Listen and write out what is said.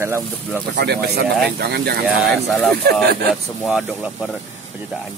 Salam untuk dog lover semua Kalau dia besar ya. Berbencongan jangan salahin. ya, Salam buat semua dog lover pecinta anjing.